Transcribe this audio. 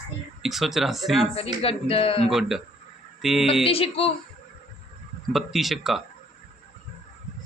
184۔ Very good. Good. تے 32 چھکو۔ 32 چھکا۔